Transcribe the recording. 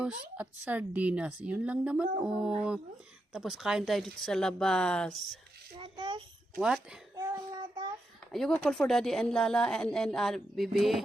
At sardinas. Yun lang naman, oh. Tapos kain tayo dito sa labas. What? You go call for Daddy and Lala and Bibi.